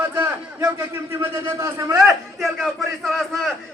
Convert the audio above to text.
योग्य किमतीमध्ये देत असल्यामुळे तेलगाव परिसरासह.